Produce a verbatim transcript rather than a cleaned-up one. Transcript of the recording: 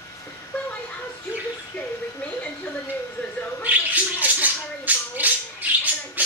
Well, I asked you to stay with me until the news was over, but you had to hurry home, and I